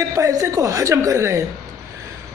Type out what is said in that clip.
पैसे को हजम कर गए।